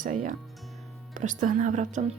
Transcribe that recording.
Я, простогнав раптом.